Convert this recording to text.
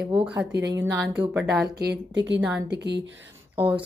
वो खाती रही हूँ नान के ऊपर डाल के, टिक्की नान टिक्की और।